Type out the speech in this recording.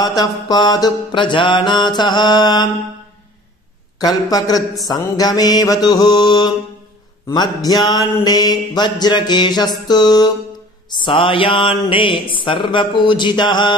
प्रातः पातु प्रजानाथः कल्पकृत् सङ्गमेवतुः। मध्याह्ने वज्रकेशस्तु सायाह्ने सर्वपूजितः।